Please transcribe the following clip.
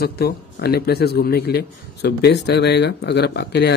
सकते हो अन्य प्लेसेस घूमने के लिए। सो बेस्ट रहेगा अगर आप अकेले।